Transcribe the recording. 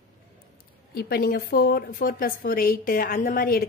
இப்போ நீங்கள் 4 4 + 4 8 அந்த மாதிரி.